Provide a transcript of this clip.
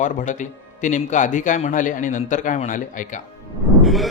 पवार भडकले. ते नेमकं आधी काय म्हणाले आणि नंतर काय म्हणाले, ऐका.